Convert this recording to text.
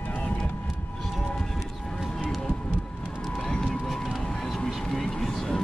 Now again, the storm that is currently over Bagley right now as we speak is.